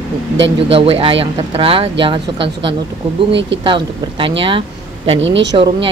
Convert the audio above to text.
Dan juga WA yang tertera. Jangan sungkan-sungkan untuk hubungi kita untuk bertanya. Dan ini showroomnya.